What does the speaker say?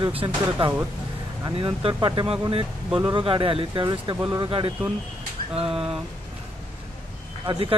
पर्यवेक्षण करत आहोत आणि नंतर पाठीमागून एक बोलेरो गाडी आली. त्यावेळेस त्या बोलेरो गाडीतून अधिकारी.